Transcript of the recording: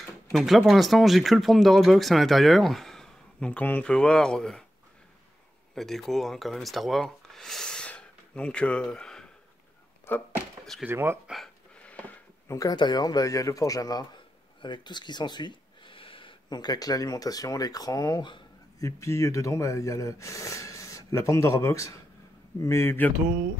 Donc là pour l'instant j'ai que le Pandora Box à l'intérieur. Donc comme on peut voir, la déco, hein, quand même Star Wars. Donc hop, excusez-moi. Donc à l'intérieur, bah, il y a le port JAMMA avec tout ce qui s'ensuit. Donc avec l'alimentation, l'écran, et puis dedans, bah, il y a la Pandora Box. Mais bientôt,